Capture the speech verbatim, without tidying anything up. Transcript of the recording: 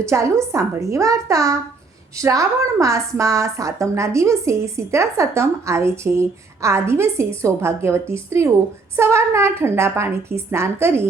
ચાલો સાંભળીએ વાર્તા. શ્રાવણ માસમાં સાતમના દિવસે શીતળા સાતમ આવે છે. આ દિવસે સૌભાગ્યવતી સ્ત્રીઓ સવારના ઠંડા પાણીથી સ્નાન કરી.